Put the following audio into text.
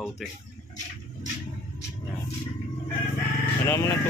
Ito eh. Yan. Ano mo ng